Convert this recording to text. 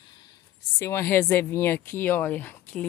Ser uma reservinha aqui, olha, que